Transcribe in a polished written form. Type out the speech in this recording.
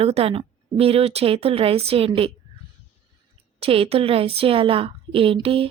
అడుగుతాను, మీరు చేతులు రైజ్ చేయండి. చేతులు రైజ్ చేయాలా? ఏంటి?